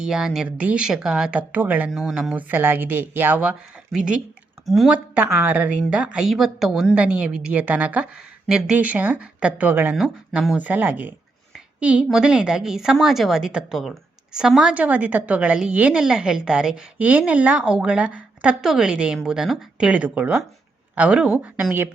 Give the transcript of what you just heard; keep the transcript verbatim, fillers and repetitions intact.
ನಿರ್ದೇಶಕ ತತ್ವಗಳನ್ನು ನಮೂದಿಸಲಾಗಿದೆ. ಯಾವ ವಿಧಿ? ಮೂವತ್ತ ಆರರಿಂದ ಐವತ್ತ ಒಂದನೆಯ ವಿಧಿಯ ತನಕ ನಿರ್ದೇಶನ ತತ್ವಗಳನ್ನು ನಮೂದಿಸಲಾಗಿದೆ. ಈ ಮೊದಲನೇದಾಗಿ ಸಮಾಜವಾದಿ ತತ್ವಗಳು. ಸಮಾಜವಾದಿ ತತ್ವಗಳಲ್ಲಿ ಏನೆಲ್ಲ ಹೇಳ್ತಾರೆ, ಏನೆಲ್ಲ ಅವುಗಳ ತತ್ವಗಳಿದೆ ಎಂಬುದನ್ನು ತಿಳಿದುಕೊಳ್ಳುವ. ಅವರು ನಮಗೆ.